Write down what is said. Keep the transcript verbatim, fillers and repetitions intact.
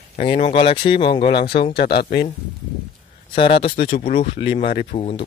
Yang ingin mengkoleksi monggo langsung chat admin. seratus tujuh puluh lima ribu untuk.